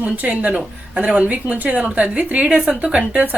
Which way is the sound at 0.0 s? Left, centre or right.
Right.